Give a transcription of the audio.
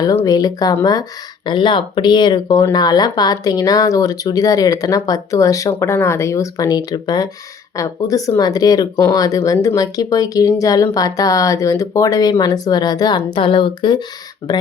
வெளுக்காமல் நல்லா அப்படியே இருக்கும். நான்லாம் பார்த்தீங்கன்னா, அது ஒரு சுடிதார் எடுத்தேன்னா 10 வருஷம் கூட நான் அதை யூஸ் பண்ணிகிட்ருப்பேன். புதுசு மாதிரியே இருக்கும். அது வந்து மக்கி போய் கிழிஞ்சாலும் பார்த்தா அது வந்து போடவே மனசு வராது. அந்த அளவுக்கு.